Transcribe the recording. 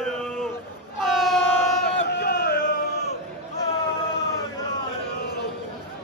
Argyle!